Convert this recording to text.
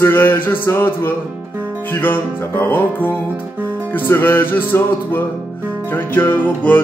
Serais-je sans toi qui vins à ma rencontre? Que serais-je sans toi qu'un cœur au bois?